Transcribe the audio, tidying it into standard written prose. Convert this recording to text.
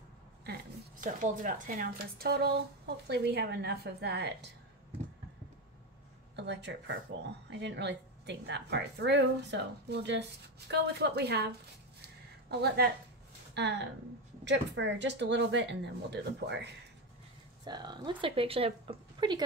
So it holds about 10 ounces total. Hopefully we have enough of that electric purple. I didn't really think that part through, so we'll just go with what we have. I'll let that drip for just a little bit and then we'll do the pour. So it looks like we actually have a pretty good